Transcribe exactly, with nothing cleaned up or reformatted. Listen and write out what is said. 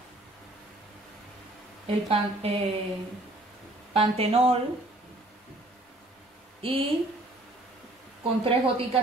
El pan, eh, pantenol y con tres goticas.